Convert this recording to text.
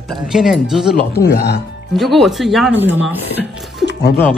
天天你这是老动员，你就给我吃一样的不行吗？我不要。